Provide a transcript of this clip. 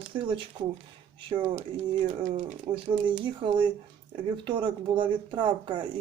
Ссылочку, що і ось вони їхали, вівторок була відправка. І